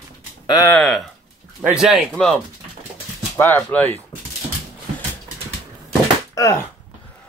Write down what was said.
Mary Jane, come on. Fireplace.